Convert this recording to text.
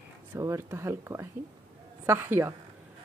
صورتها لكم اهي صاحية.